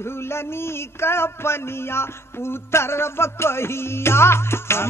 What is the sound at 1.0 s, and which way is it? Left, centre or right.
Music, left.